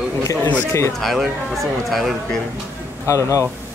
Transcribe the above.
What's the one with Tyler? What's the one with Tyler the Creator? I don't know.